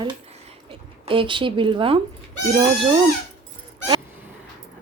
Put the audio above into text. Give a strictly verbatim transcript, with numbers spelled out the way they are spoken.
ఏక్షి బిల్వా. ఈరోజు.